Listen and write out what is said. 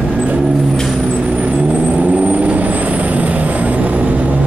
(no speech)